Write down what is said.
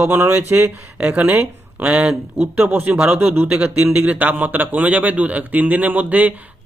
সম্ভাবনা রয়েছে। এখানে উত্তর পশ্চিম ভারতেও 2 থেকে 3 ডিগ্রি তাপমাত্রা কমে যাবে 2-3 দিনের মধ্যে।